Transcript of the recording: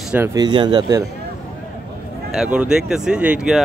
Friesian জাতের গরু দেখতেছি যে এইটা।